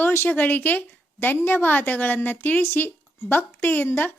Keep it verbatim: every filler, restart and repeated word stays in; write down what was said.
ದೋಷಗಳಿಗೆ ಧನ್ಯವಾದಗಳನ್ನು ತಿಳಿಸಿ ಭಕ್ತಿಯಿಂದ.